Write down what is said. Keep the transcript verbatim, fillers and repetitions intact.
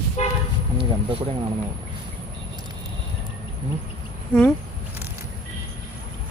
ഇനി രണ്ടേ കൂടെ അങ്ങ് നടന്നു പോകും. ഉം.